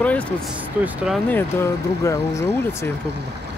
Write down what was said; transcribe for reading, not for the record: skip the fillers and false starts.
Проезд вот с той стороны, это другая уже улица, я помню.